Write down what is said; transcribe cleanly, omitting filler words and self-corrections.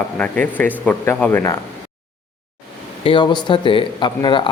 আপনাকে ফেস করতে হবে না। এই অবস্থাতে আপনারা।